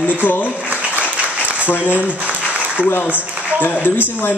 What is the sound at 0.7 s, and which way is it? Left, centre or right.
Applause, right.